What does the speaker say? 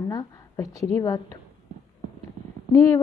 Bakiri bato. Niba.